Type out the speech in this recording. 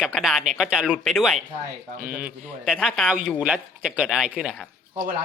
กับกระดาษเนี่ยก็จะหลุดไปด้วย ใช่กาวก็จะหลุดไปด้วย แต่ถ้ากาวอยู่แล้วจะเกิดอะไรขึ้นนะครับ ก็เวลา